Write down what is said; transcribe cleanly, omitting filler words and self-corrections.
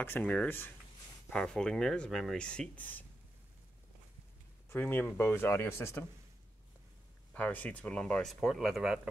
Locks and mirrors, power folding mirrors, memory seats, premium Bose audio system, power seats with lumbar support, leather wrapped.